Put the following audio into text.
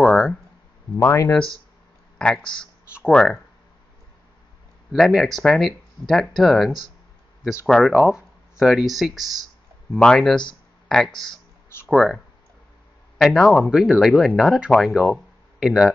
Square minus x squared. Let me expand it. That turns the square root of 36 minus x squared. And now I'm going to label another triangle in the